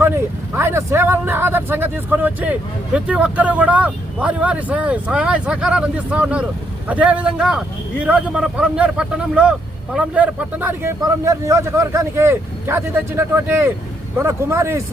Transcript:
ఆయన సేవల్ని ఆదర్శంగా తీసుకొని వచ్చి ప్రతి ఒక్కరూ కూడా వారి వారి సహాయ సహకారాలు అందిస్తూ ఉన్నారు. అదేవిధంగా ఈ రోజు మన పలమనేరు పట్టణంలో, పలమనేరు పట్టణానికి, పలమనేరు నియోజకవర్గానికి ఖ్యాతి తెచ్చినటువంటి మన కుమారి.